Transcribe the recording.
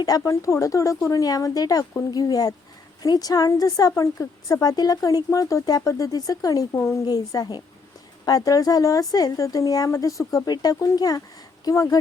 आपण थोडं थोडं करून यामध्ये टाकून घेऊयात आणि छान जसं आपण चपातीला कणिक मळतो त्या पद्धतीचं कणिक मळून घ्यायचं आहे. पातळ झालं असेल तर तुम्ही यामध्ये सुकं पीठ टाकून घ्या किंवा घट्ट.